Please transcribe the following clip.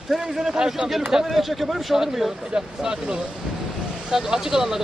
Televizyona konuşuyorum, gelip kameraya çekiyor. Böyle bir şey olur mu ya? Bir dakika, sakin olun. Sakin, açık alanlarda.